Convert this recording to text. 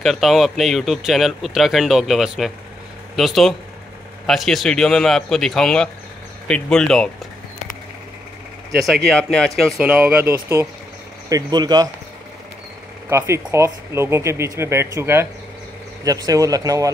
करता हूं अपने YouTube channel Uttarakhand dog lovers में। दोस्तों, आज की इस वीडियो में मैं आपको दिखाऊंगा पिटबुल डॉग। जैसा कि आपने आजकल सुना होगा दोस्तों, पिटबुल का काफ़ी खौफ लोगों के बीच में बैठ चुका है जब से वो लखनऊ वाला।